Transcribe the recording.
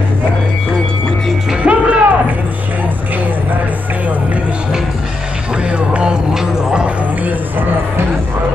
Come on!